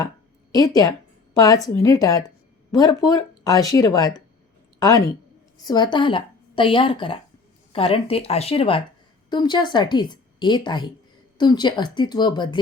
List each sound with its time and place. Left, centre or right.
0.5 s a woman's voice: centre